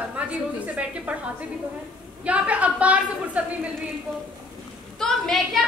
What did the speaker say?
शर्मा जी रोज उसे बैठ के पढ़ाते भी तो हैं, यहाँ पे अखबार से फुर्सत नहीं मिल रही इनको। तो मैं क्या